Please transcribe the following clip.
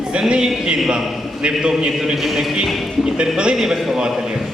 Земний уклін вам, невтомні трудівники і терпеливі вихователі.